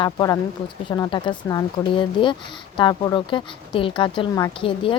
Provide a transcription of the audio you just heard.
তারপর আমি পুচকুসোনাটাকে স্নান করিয়ে দিয়ে তারপর ওকে তেল কাজল মাখিয়ে দিয়ে।